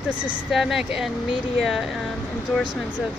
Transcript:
The systemic and media endorsements of